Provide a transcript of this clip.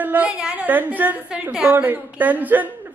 Tension phone, tension.